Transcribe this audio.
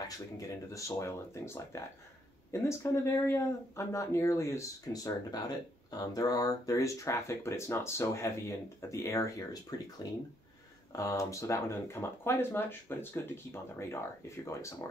Actually can get into the soil and things like that. In this kind of area, I'm not nearly as concerned about it. There is traffic, but it's not so heavy, and the air here is pretty clean. So that one doesn't come up quite as much, but it's good to keep on the radar if you're going somewhere.